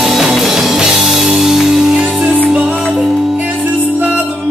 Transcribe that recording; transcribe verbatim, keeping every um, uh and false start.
Is this love? Is this love?